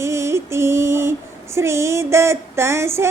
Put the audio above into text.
Shri Datta.